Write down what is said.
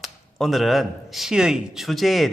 오늘은 시의 주제에